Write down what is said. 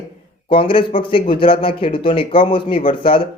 કોંગ્રેસ પક્ષે ગુજરાતના ખેડૂતોને કમોસમી વરસાદ.